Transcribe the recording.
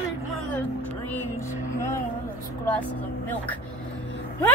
One of those dreams, one of those glasses of milk.